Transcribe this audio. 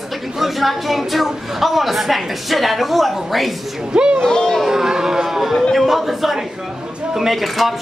The conclusion I came to, I want to smack the shit out of whoever raises you. Your mother's onion can make a top.